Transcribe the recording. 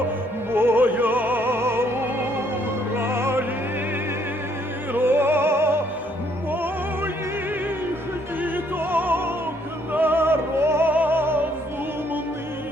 Моя Україно, моїх діток нерозумних.